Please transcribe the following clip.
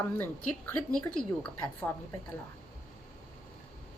ำหนึ่งคลิปคลิปนี้ก็จะอยู่กับแพลตฟอร์มนี้ไปตลอด